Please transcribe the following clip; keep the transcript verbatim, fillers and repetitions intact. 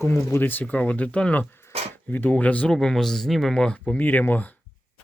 Кому буде цікаво детально, відеогляд зробимо, знімемо, поміряємо.